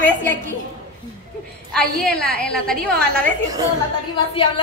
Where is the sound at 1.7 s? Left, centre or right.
Centre.